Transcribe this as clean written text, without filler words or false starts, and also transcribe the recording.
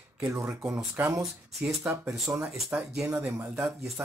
Que lo reconozcamos si esta persona está llena de maldad y está